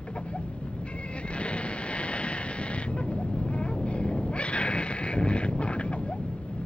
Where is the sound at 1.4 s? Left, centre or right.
Left.